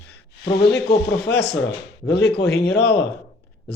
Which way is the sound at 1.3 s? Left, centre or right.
Left.